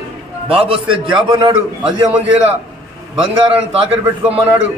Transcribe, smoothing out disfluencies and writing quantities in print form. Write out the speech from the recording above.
బాబు వస్తే జాబ్ అన్నాడు, అది అమలు చేయలా. బంగారాన్ని తాకట్టు పెట్టుకోమన్నాడు.